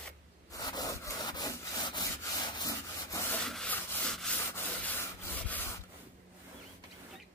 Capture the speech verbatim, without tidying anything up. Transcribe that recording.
(no speech)